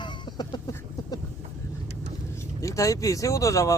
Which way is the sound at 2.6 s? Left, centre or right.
Left.